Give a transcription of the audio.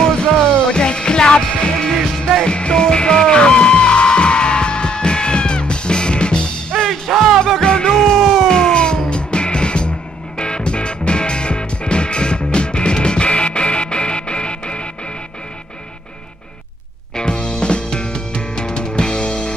Und es klappt in die Steckdose. Ich habe genug!